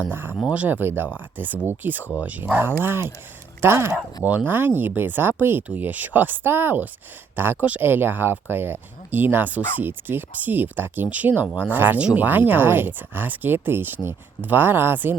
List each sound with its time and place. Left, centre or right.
0.1 s speech: right
4.2 s speech: right